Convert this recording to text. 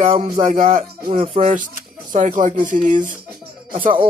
Albums I got when I first started collecting CDs. I saw.